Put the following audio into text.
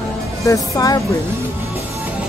The siren.